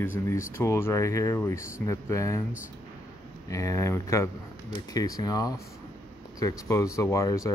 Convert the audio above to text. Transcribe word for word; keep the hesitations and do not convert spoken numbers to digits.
Using these tools right here, we snip the ends and then we cut the casing off to expose the wires that